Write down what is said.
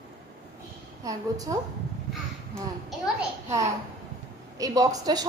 হ্যাঁ, গোছাও। হ্যাঁ। এর মধ্যে? হ্যাঁ, এই বক্সটা।